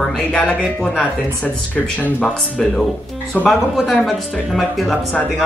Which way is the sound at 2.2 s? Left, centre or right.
Centre.